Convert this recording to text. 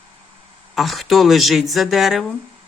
А хто лежить за деревом?